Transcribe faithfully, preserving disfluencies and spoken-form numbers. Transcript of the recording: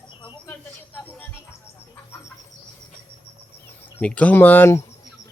Nigkahuman.